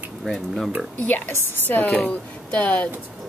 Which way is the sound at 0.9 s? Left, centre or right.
Left.